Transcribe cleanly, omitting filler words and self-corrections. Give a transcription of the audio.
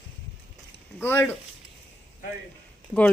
Gold. Gold.